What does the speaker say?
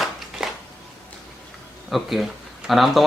Okay, અને આમ.